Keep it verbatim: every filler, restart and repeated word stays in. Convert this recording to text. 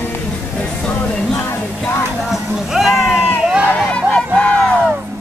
Sole, mare, cala.